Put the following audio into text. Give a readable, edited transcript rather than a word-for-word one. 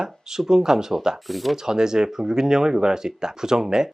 수분 감소다. 그리고 전해질 불균형을 유발할 수 있다. 부정맥.